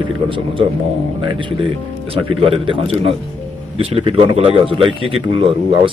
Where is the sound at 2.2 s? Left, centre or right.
Right.